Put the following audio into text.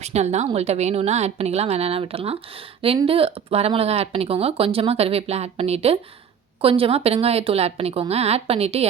Optional தான், உங்கள்கிட்ட வேணும்னா ஆட் பண்ணிக்கலாம், வேணாம்னா விட்டுடலாம். 2 வரமிளகா ஆட் பண்ணிக்கோங்க. கொஞ்சமாக கருவேப்பிலை ஆட் பண்ணிவிட்டு கொஞ்சமாக பெருங்காயத்தூள் ஆட் பண்ணிக்கோங்க. ஆட் பண்ணிவிட்டு.